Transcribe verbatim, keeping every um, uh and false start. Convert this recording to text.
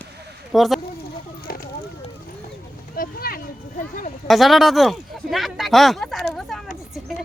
তোমার ঝাড়াটা তো। হ্যাঁ।